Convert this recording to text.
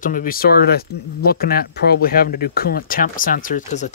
To be sorted. I'm looking at probably having to do coolant temp sensors because the